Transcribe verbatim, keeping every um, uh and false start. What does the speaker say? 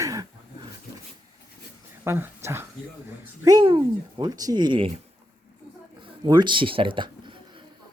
빠나, 자. 휙! 옳지. 옳지. 잘했다.